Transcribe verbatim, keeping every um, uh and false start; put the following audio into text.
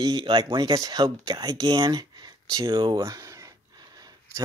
Like, when you guys help Gigan to.